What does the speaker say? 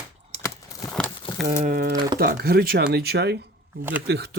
Так, гречаний чай для тих, хто.